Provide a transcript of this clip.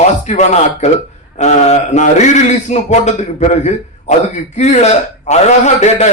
பாசிட்டிவான ஆட்கள். நான் ரீ ரிலீஸ்னு போட்டதுக்கு பிறகு அதுக்கு கீழே அழகா டேட்டா.